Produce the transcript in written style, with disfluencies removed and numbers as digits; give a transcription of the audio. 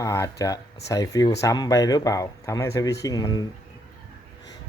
อาจจะใส่ฟิวส์ซ้ำไปหรือเปล่าทำให้ switching มัน